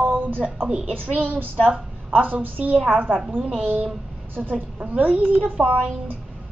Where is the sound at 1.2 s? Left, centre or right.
Right.